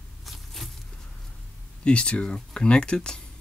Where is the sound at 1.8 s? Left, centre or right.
Left.